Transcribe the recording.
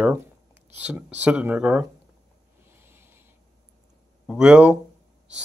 Will.